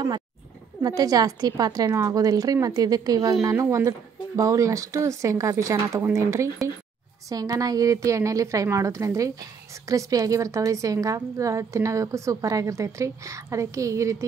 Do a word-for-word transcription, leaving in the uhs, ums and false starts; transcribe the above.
ಮತ್ತು ಜಾಸ್ತಿ ಪಾತ್ರೆನೂ ಆಗೋದಿಲ್ಲ ರೀ. ಮತ್ತು ಇದಕ್ಕೆ ಇವಾಗ ನಾನು ಒಂದು ಬೌಲ್ನಷ್ಟು ಶೇಂಗಾ ಬೀಜನ ತೊಗೊಂಡೀನಿ ರೀ. ಶೇಂಗಾನ ಈ ರೀತಿ ಎಣ್ಣೆಯಲ್ಲಿ ಫ್ರೈ ಮಾಡೋದ್ರಿಂದ ರೀ ಕ್ರಿಸ್ಪಿಯಾಗಿ ಬರ್ತಾವೆ ರೀ ಶೇಂಗಾ, ತಿನ್ನೋದಕ್ಕೂ ಸೂಪರಾಗಿರ್ತೈತೆ ರೀ. ಅದಕ್ಕೆ ಈ ರೀತಿ.